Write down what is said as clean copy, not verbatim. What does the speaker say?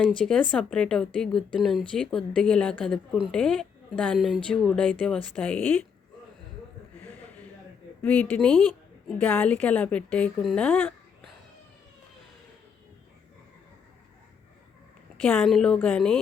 మంచిగా సపరేట్ అవుతాయి గుత్తు నుంచి. కొద్దిగా ఇలా కదుపుకుంటే దాని నుంచి ఊడైతే వస్తాయి. వీటిని గాలికి అలా పెట్టేయకుండా క్యాన్లో కానీ.